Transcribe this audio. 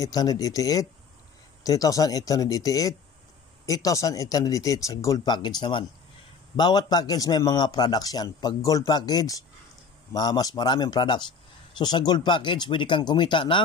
888, 3,888, 8,888 sa gold package naman. Bawat package may mga products yan. Pag gold package, mas maraming products. So sa gold package, pwede kang kumita ng